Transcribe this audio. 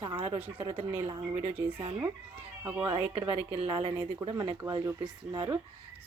చాలా రోజుల తర్వాత నేను లాంగ్ వీడియో చేశాను. ఎక్కడి వరకు వెళ్ళాలనేది కూడా మనకు వాళ్ళు చూపిస్తున్నారు.